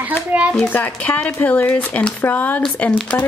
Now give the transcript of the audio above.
You've got caterpillars and frogs and butterflies.